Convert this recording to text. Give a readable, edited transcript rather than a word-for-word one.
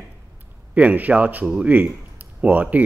并消除欲，我弟。